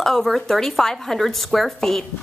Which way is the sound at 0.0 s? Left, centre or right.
Centre.